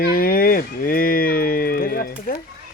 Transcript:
রে।